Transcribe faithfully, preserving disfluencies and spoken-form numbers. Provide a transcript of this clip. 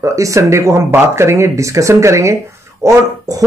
इस संडे को हम बात करेंगे, डिस्कशन करेंगे और।